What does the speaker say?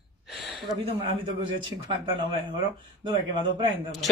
Ho capito, un abito così a 59 euro, dov'è che vado a prenderlo?